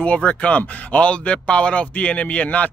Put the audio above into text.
Overcome all the power of the enemy and not.